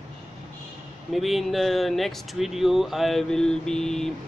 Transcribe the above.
Maybe in the next video I will be